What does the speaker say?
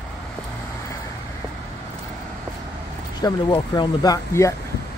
Just having a walk around the back. Yep.